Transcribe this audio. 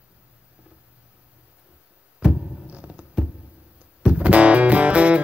(no speech)